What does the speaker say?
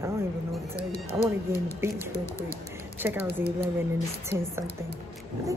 I don't even know what to tell you. I want to get in the beach real quick. Check out the 11 and it's 10 something. I think.